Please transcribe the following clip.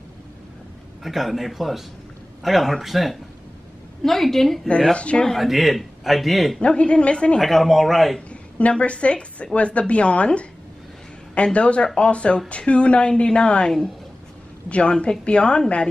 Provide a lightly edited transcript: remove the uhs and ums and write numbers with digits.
I got an A plus. I got 100%. No, you didn't. That is true. I did. I did. No, he didn't miss any. I got them all right. Number 6 was the Beyond, and those are also $2.99. John picked Beyond, Maddie